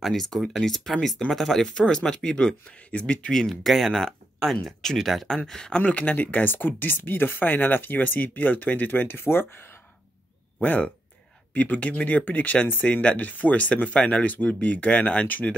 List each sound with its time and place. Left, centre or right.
0.0 s speech: centre
1.7 s speech: centre
2.9 s speech: left
3.3 s speech: centre
5.3 s speech: centre
5.8 s speech: left
10.6 s speech: left